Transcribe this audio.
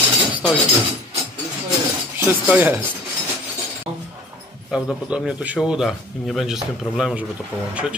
Stoi tu. Wszystko jest. Prawdopodobnie to się uda i nie będzie z tym problemu, żeby to połączyć.